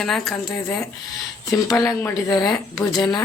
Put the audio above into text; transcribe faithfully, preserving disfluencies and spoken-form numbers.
ಚೆನ್ನಾಗಿ ಕಾಣ್ತಾ ಇದೆ. ಸಿಂಪಲ್ಲಾಗಿ ಮಾಡಿದ್ದಾರೆ ಪೂಜೆನ.